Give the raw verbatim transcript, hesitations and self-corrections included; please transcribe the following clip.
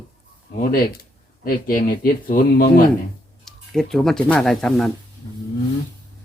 โอ้เด็กเลขเก่งนี่ติดศูนย์บ่งวดนี่ ติดศูนย์มันสิมาได้ซ้ำนั้น อืม